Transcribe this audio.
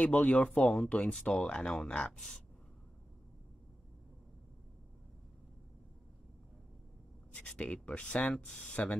Enable your phone to install unknown apps. 68%, 70.